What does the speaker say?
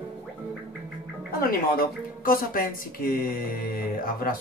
Ad ogni modo, cosa pensi che avrà